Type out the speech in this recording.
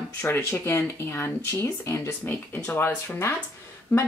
shredded chicken and cheese and just make enchiladas from that. My